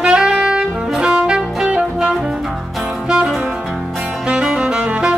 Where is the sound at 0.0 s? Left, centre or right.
Centre.